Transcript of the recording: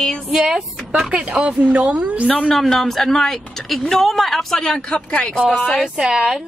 Yes, bucket of noms. Nom nom noms. And ignore my upside down cupcakes, guys. So sad.